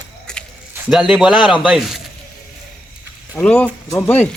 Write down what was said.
જલ્દી બોલાવો રમભાઈ. હલો રમભાઈ.